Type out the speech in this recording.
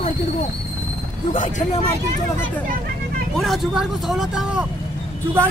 Market को जुगाड़ खेलने मार्केट चलो कहते हैं पूरा जुगाड़ को सहूलत है वो जुगाड़।